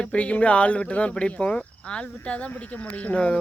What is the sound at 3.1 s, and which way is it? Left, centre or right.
Speech, centre.